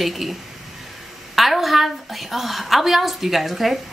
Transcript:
Shaky. I don't have, I'll be honest with you guys, okay?